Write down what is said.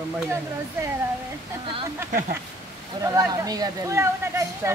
Qué grosera, ¿ves? Pero las amigas del Pura una gallina.